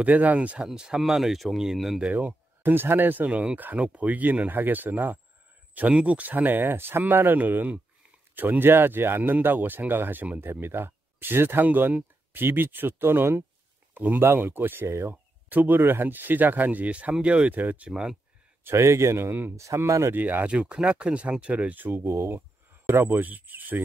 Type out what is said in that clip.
고대산 산마늘 종이 있는데요. 큰 산에서는 간혹 보이기는 하겠으나 전국 산에 산마늘은 존재하지 않는다고 생각하시면 됩니다. 비슷한 건 비비추 또는 은방울꽃이에요. 유튜브를 시작한 지 3개월 되었지만 저에게는 산마늘이 아주 크나큰 상처를 주고 돌아볼 수